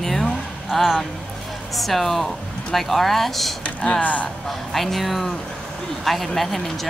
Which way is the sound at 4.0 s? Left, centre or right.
Left.